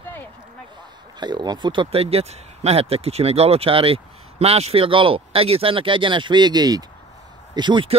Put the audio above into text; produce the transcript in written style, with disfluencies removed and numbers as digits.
Hát jó van, futott egyet. Mehettek kicsi még galocsári. Másfél galó, egész ennek egyenes végéig. És úgy.